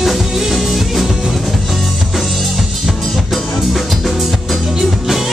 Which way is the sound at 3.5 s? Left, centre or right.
Centre.